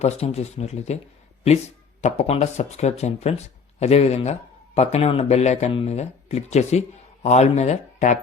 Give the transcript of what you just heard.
First time చూస్తున్నట్లయితే please తప్పకుండా subscribe చేయండి ఫ్రెండ్స్. అదేవిధంగా పక్కనే ఉన్న బెల్ ఐకాన్ మీద క్లిక్ చేసి ఆల్ మీద ట్యాప్.